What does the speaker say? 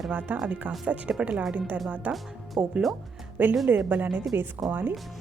తర్వాత అవి కాస్త చిటపటలాడిన తర్వాత పోపులో వెల్లుల్లి రెబ్బలు అనేది వేసుకోవాలి.